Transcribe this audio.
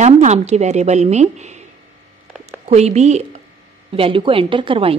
नम नाम के वेरिएबल में कोई भी वैल्यू को एंटर करवाएंगे।